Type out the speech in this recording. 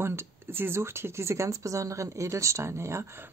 Und sie sucht hier diese ganz besonderen Edelsteine, ja.